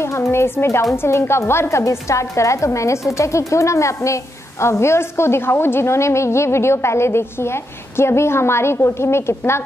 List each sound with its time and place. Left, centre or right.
0.0 s a woman's voice: left